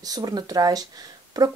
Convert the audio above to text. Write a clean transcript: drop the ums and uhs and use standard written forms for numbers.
Sobrenaturais.